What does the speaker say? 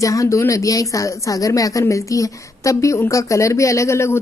जहाँ दो नदियाँ एक सागर में आकर मिलती है तब भी उनका कलर भी अलग अलग।